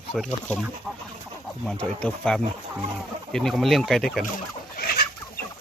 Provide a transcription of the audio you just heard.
สวัสดีครับผม กุมารจากเอเตอร์ฟาร์มนะนี่เย็นนี้ก็มาเลี้ยงไก่ด้วยกัน